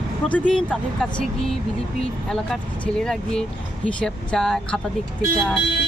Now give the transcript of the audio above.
প্রতিদিন তাদের কাছে গিয়ে বিজেপির এলাকার ছেলেরা গিয়ে হিসেব চায়, খাতা দেখতে চায়।